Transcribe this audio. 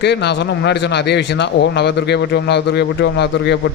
நான் சொன்ன முன்னாடி சொன்ன அதே விஷயம் தான். ஓம் நவதுர்கை போற்றி, ஓம் நவதுர்கை போற்றி, ஓம் நவதுர்கை போற்றி.